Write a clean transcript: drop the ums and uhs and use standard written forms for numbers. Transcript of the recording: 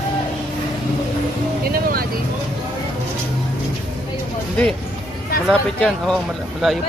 Tingnan mo nga di. Hindi. Malapit yan. Oo, malayo.